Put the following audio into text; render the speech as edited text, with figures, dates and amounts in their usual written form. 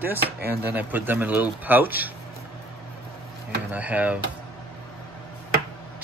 This, and then I put them in a little pouch, and I have